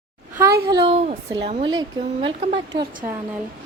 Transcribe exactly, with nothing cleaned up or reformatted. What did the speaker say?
Hi, hello, അസ്സലാമു അലൈക്കും. Welcome back to our channel.